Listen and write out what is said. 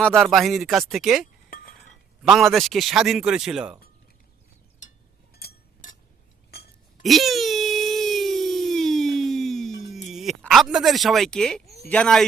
হানাদার বাহিনীর কাছ থেকে বাংলাদেশকে স্বাধীন করেছিল। আপনাদের সবাইকে জানাই।